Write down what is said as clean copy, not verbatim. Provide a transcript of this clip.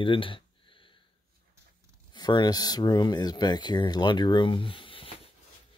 Needed. Furnace room is back here. Laundry room.